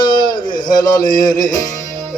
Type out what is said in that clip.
Helal yeri.